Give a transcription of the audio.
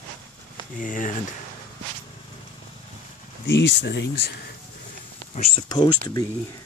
And these things are supposed to be